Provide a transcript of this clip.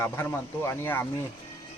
आभार मानतो आणि आम्ही.